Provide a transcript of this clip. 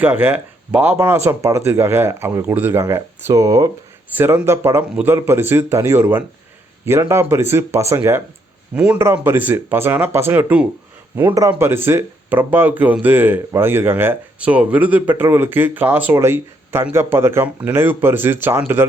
பாபநாசம் படத்திற்காக அவங்க கொடுத்துருக்காங்க. ஸோ சிறந்த படம் முதல் பரிசு தனியொருவன், இரண்டாம் பரிசு பசங்க, மூன்றாம் பரிசு பசங்கன்னா பசங்க 2, மூன்றாம் பரிசு பிரபாவுக்கு வந்து வழங்கியிருக்காங்க. ஸோ விருது பெற்றவர்களுக்கு காசோலை, தங்கப்பதக்கம், நினைவு பரிசு, சான்றிதழ்.